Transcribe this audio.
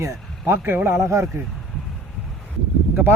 பார்க்க எவ்வளோ அழகாக இருக்குது. இங்கே.